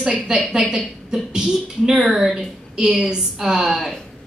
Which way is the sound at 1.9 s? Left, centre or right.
Centre.